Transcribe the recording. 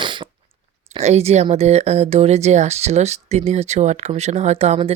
এই যে আমাদের দৌড়ে যে আসছিল তিনি হচ্ছে ওয়ার্ড কমিশনার। হয়তো আমাদের।